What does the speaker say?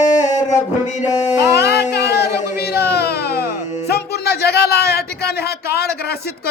रघुवीर. काळा काळ रघुवीर. संपूर्ण जगाला या ठिकाणी हा काळ ग्रासित.